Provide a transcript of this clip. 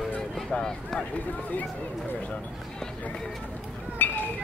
Está. Ah, dice que sí.